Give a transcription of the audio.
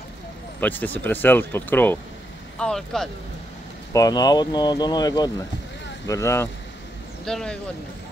Pa ćete se preseliti pod krov. Ali kad? Pa navodno do nove godine. Dobar dan. Do nove godine.